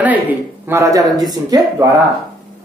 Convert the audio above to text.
बनाई गई महाराजा रंजीत सिंह के द्वारा।